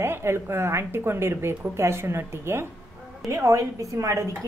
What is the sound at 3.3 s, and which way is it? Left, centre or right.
A woman's voice, right.